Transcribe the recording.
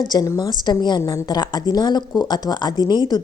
ಜನ್ಮಾಷ್ಟಮಿಯ ನಂತರ 14 ಅಥವಾ 15.